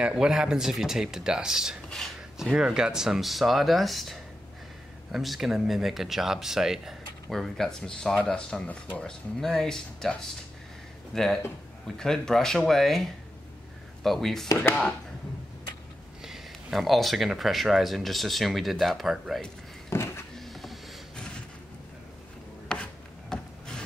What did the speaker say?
What happens if you tape to dust? So here I've got some sawdust. I'm just going to mimic a job site where we've got some sawdust on the floor, some nice dust that we could brush away, but we forgot. Now I'm also going to pressurize and just assume we did that part right.